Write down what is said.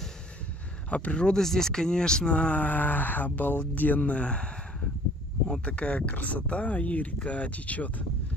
А природа здесь, конечно, обалденная. Вот такая красота, и река течет.